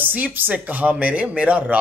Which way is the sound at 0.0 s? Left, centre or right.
Right.